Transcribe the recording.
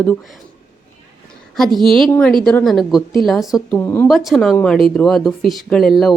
ಅದು ಹೇಗೆ ಮಾಡಿದರೋ ನನಗೆ ಗೊತ್ತಿಲ್ಲ. ಸೊ ತುಂಬ ಚೆನ್ನಾಗಿ ಮಾಡಿದರು ಅದು ಫಿಶ್ಗಳೆಲ್ಲ.